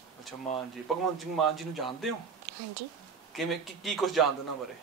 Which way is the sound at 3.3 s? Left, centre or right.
Centre.